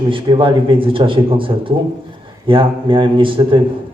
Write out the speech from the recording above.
Śpiewali w międzyczasie koncertu. Ja miałem niestety.